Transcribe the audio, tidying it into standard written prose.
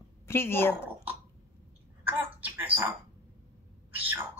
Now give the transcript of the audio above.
Привет. Как тебя зовут? Все.